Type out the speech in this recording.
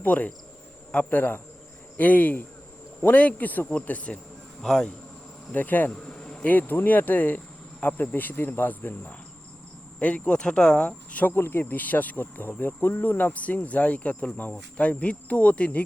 পরে আপনারা এই অনেক কিছু করতেছেন। ভাই দেখেন, এই দুনিয়াতে আপনি বেশি দিন বাঁচবেন না, এই কথাটা সকলকে বিশ্বাস করতে হবে। কুল্লু নাফসিং জাইকাতুল মাউত, তাই মৃত্যু অতি।